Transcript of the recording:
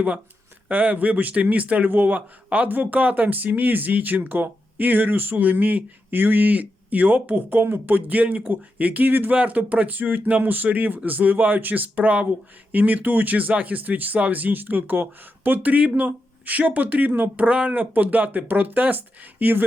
Вибачте, міста Львова, адвокатам сім'ї Зінченко, Ігорю Сулимі і його пухкому подільнику, які відверто працюють на мусорів, зливаючи справу, імітуючи захист В'ячеслава Зінченко, потрібно, що потрібно? Правильно, подати протест і